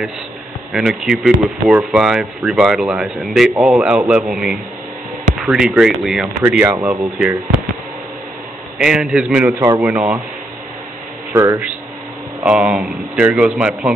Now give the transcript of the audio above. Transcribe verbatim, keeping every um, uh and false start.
And a Cupid with four or five Revitalize, and they all outlevel me pretty greatly. I'm pretty outleveled here. And his Minotaur went off first. Um, there goes my pumpkin.